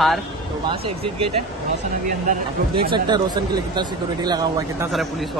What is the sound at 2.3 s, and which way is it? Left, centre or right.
Speech, centre.